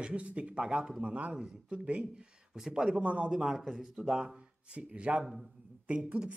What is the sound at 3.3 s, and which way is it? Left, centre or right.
Speech, centre.